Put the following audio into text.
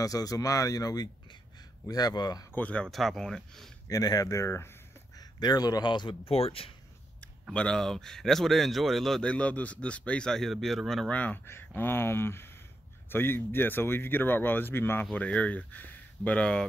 So mine, you know, we have a, of course we have a top on it, and they have their little house with the porch. But that's what they enjoy. They love this space out here to be able to run around. So if you get a Rottweiler, just be mindful of the area. But